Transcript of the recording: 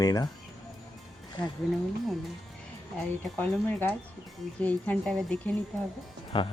না? থাকবে না বলে মনে হয়। আর এটা কলমের গাছ, ওই যে এইখানটা এবার দেখে নিতে হবে। হ্যাঁ।